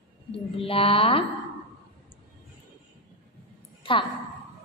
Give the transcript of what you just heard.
दुबला था।